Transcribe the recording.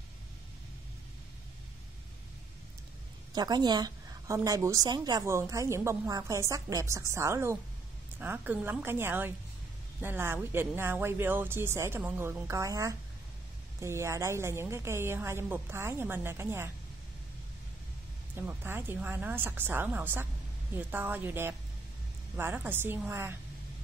Chào cả nhà, hôm nay buổi sáng ra vườn thấy những bông hoa khoe sắc đẹp sặc sỡ luôn. Đó, cưng lắm cả nhà ơi. Nên là quyết định quay video chia sẻ cho mọi người cùng coi ha. Thì đây là những cái cây hoa dâm bụt Thái nhà mình nè cả nhà. Dâm bụt Thái thì hoa nó sặc sỡ màu sắc, vừa to vừa đẹp và rất là xiên hoa.